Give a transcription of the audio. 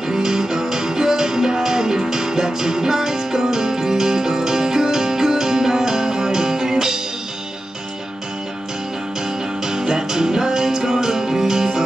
Be a good night. That tonight's gonna be a good, good night. A feeling that tonight's gonna be.